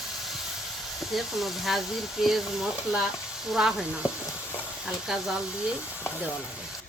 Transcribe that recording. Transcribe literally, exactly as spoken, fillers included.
যে কোনো ভাজির পেঁয়াজ মশলা পোড়া হয় না, হালকা জাল দিয়েই দেওয়া লাগে।